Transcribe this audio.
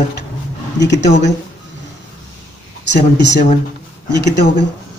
ये कितने हो गए? 77। ये कितने हो गए?